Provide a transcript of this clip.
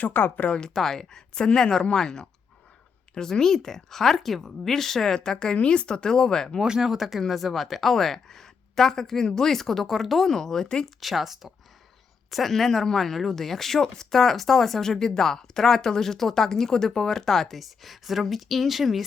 Що КАБ прилітає. Це ненормально. Розумієте? Харків більше таке місто тилове, можна його таким називати, але так як він близько до кордону, летить часто. Це ненормально, люди. Якщо сталася вже біда, втратили житло, так нікуди повертатись, зробіть інше місце.